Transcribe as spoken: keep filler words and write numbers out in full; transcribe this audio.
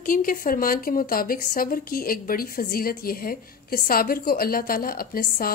हकीम के फरमान के मुताबिक सब्र की एक बड़ी फजीलत यह है कि साबिर को अल्लाह ताला अपने साथ।